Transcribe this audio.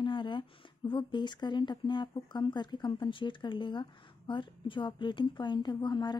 आ रहा है वो बेस करंट अपने आप को कम करके कंपनसेट कर लेगा और जो ऑपरेटिंग पॉइंट है वो हमारा।